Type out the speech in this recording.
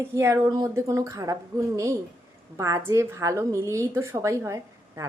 কি আর ওর মধ্যে কোনো খারাপ গুণ নেই? বাজে ভালো মিলিয়েই তো সবাই হয়।